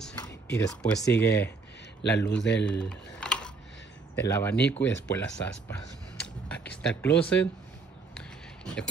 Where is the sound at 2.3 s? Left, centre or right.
Left.